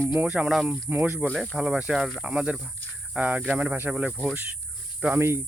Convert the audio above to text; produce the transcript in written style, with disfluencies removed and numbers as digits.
মোষ আমরা মোষ বলে ভালোবাসে, আর আমাদের গ্রামের ভাষায় বলে ভোষ। তো আমি